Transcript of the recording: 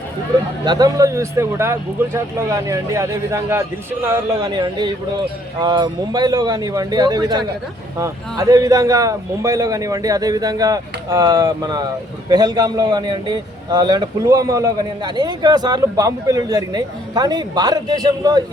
ఇప్పుడు గతంలో చూస్తే కూడా గూగుల్ చాట్లో కానివ్వండి, అదేవిధంగా దిల్సుఖ్ నగర్లో కానివ్వండి, ఇప్పుడు ముంబైలో కానివ్వండి, అదేవిధంగా ముంబైలో కానివ్వండి, అదేవిధంగా మన ఇప్పుడు పెహల్గామ్లో కానివ్వండి, లేదంటే పుల్వామాలో కానివ్వండి, అనేక సార్లు బాంబు పేలుళ్ళు జరిగినాయి. కానీ భారతదేశంలో